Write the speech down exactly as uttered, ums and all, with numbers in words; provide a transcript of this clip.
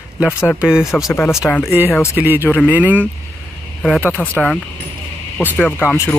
Left side पे सबसे पहला स्टैंड ए है, उसके लिए जो रिमेनिंग रहता था स्टैंड उस पर अब काम शुरू।